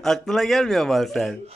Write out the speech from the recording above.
Aklına gelmiyor mu Asel?